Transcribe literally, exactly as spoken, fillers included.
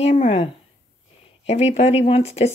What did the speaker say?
Camera. Everybody wants to